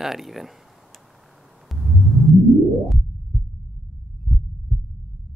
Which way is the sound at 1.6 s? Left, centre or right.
Centre.